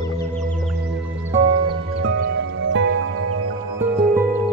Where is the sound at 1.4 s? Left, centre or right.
Right.